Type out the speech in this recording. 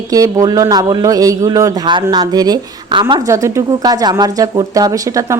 কে বললো না বললো এইগুলো ধার না ধেরে আমার যতটুকু কাজ আমার যা করতে হবে সেটা তো।